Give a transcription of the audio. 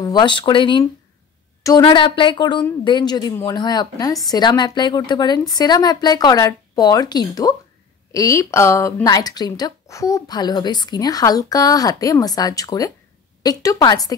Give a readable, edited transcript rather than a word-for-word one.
Wash করে নিন, toner apply করুন, দেন যদি মনে হয় আপনার সেরাম অ্যাপ্লাই করতে পারেন। সেরাম অ্যাপ্লাই করার পর কিন্তু এই নাইট ক্রিমটা খুব ভালোভাবে স্কিনে হালকা হাতে মাসাজ করে একটু 5 থেকে